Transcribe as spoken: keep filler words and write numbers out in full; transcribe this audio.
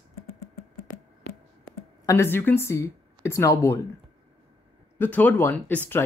And as you can see, it's now bold. The third one is strike.